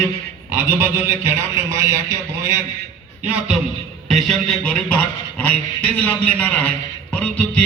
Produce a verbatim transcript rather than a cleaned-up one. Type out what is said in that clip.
आजूबाजूने खेडामने my या भोयान किंवा तो पेशंट जे गरीब आहे तेच लाभ लेणार आहे, परंतु.